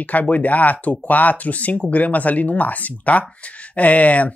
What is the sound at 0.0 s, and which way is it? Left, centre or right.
Speech, left.